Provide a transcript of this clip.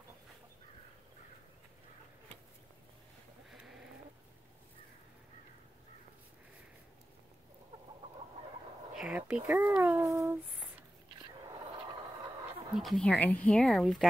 Happy girls. You can hear in here we've got